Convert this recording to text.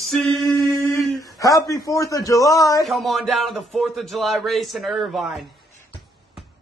Happy 4th of July! Come on down to the 4th of July race in Irvine.